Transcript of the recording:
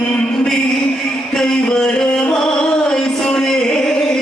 കൈവരമായി.